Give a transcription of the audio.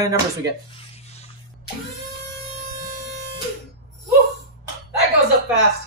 Kind of numbers we get. Woo! That goes up fast.